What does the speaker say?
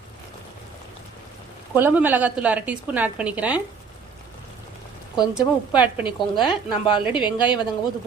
குழம்பு மிளகாத்தூள் அரை டீஸ்பூன் ஆட் பண்ணிக்கிறேன். கொஞ்சமாக உப்பு ஆட் பண்ணிக்கோங்க. நம்ம ஆல்ரெடி வெங்காயம் வதங்கும் போது உப்பு.